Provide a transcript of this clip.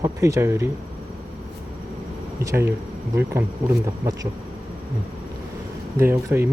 화폐 이자율이 이자율 물감 오른다, 맞죠? 근데 여기서.